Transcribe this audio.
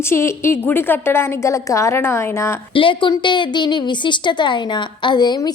ఈ గుడి కట్టడానికి గల కారణం అయినా లేకుంటే దీని విశిష్టత అయినా అదేమి.